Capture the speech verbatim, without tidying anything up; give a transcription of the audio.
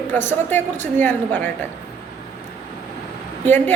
പ്രസവത്തെക്കുറിച്ച് ഞാനൊന്ന് പറയട്ടെ. എൻ്റെ.